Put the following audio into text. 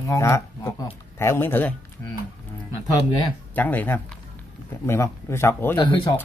Ngon đó, ngọt không? Thẻ một miếng thử đi. Ừ. Mà thơm ghê. Trắng liền ha. Mềm không? Cái sọt ủa vô sọt.